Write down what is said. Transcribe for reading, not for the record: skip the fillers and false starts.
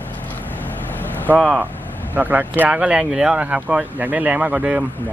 ก็หลักๆ KR ก็แรงอยู่แล้วนะครับ ก็อยากได้แรงมากกว่าเดิม